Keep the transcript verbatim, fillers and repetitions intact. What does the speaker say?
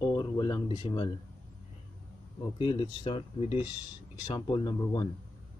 Or walang decimal. Okay, let's start with this example number one.